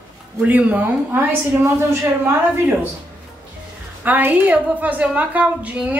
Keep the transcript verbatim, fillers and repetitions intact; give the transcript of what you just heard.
O limão. Ah, esse limão tem um cheiro maravilhoso. Aí eu vou fazer uma caldinha.